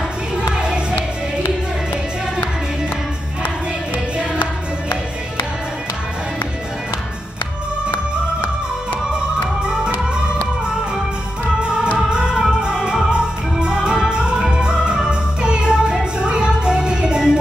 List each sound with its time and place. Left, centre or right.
0.4 s music: right
12.1 s music: right